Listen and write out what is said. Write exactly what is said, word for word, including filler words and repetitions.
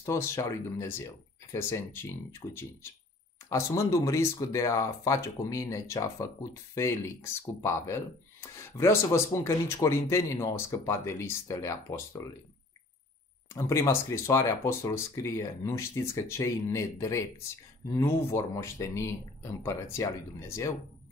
Hristos și a lui Dumnezeu. Efeseni cinci cu cinci. Asumându-mi riscul de a face cu mine ce a făcut Felix cu Pavel, vreau să vă spun că nici corintenii nu au scăpat de listele apostolului. În prima scrisoare, apostolul scrie: nu știți că cei nedrepți nu vor moșteni împărăția lui Dumnezeu?